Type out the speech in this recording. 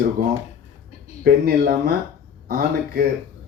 இருக்கும். பெண் இல்லாமல் ஆணுக்கு.